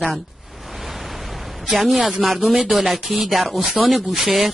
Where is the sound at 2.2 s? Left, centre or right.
Centre.